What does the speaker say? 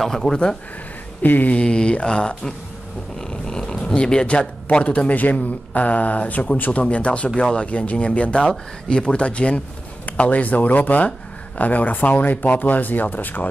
Cama curta, i he viatjat, porto també gent, soc consultor ambiental, soc biòleg i enginyer ambiental, i he portat gent a l'est d'Europa a veure fauna i pobles i altres coses.